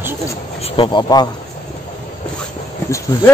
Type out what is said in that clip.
Sebab apa?